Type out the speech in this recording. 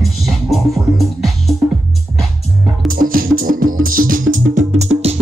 You see my friends? I think I lost.